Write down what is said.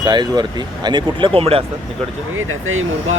साईजवरती. आणि कुठले कोंबडे असतात तिकडचे? हे धसई, मुरबा.